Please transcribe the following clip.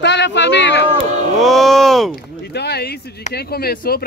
Batalha, família! Uou! Então é isso, de quem começou pra